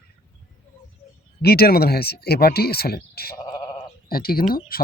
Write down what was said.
গিটের মতন হয়েছে, এ পাটি সলিড, এটি কিন্তু।